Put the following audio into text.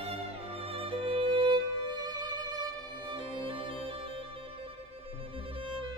(no speech)